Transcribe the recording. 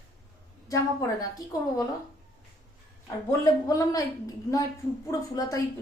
জামা পরে না, কি করবো বলো? আর বললে বললাম না, নয় পুরো ফুলাতাই।